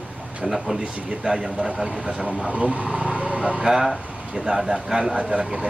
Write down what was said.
Karena kondisi kita yang barangkali kita sama maklum, maka kita adakan acara kita.